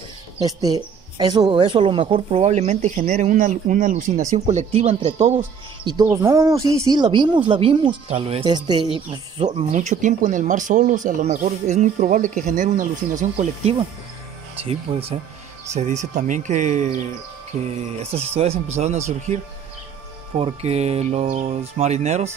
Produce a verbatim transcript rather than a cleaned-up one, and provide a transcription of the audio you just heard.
Este, eso, eso a lo mejor probablemente genere una, una alucinación colectiva entre todos. Y todos, no, no, sí, sí, la vimos, la vimos. Tal vez. Este, y pues, so- mucho tiempo en el mar solos, a lo mejor es muy probable que genere una alucinación colectiva. Sí, puede ser. Se dice también que, que estas historias empezaron a surgir porque los marineros.